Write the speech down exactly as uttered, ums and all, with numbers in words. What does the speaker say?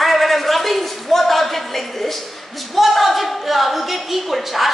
I, when I'm rubbing this both object like this, this both object uh, will get equal charge.